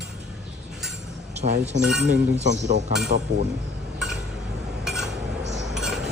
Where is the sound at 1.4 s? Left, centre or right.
Right.